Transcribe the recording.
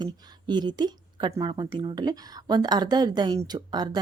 ಈ ರೀತಿ ಕಟ್ ಮಾಡ್ಕೊತೀನಿ ನೋಡ್ರಿ. ಒಂದು ಅರ್ಧ ಅರ್ಧ ಇಂಚು, ಅರ್ಧ.